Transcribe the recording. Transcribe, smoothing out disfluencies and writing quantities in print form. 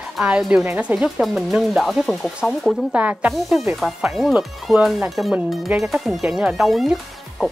Điều này nó sẽ giúp cho mình nâng đỡ cái phần cột sống của chúng ta, tránh cái việc là phản lực lên làm cho mình gây ra các tình trạng như là đau nhức cột.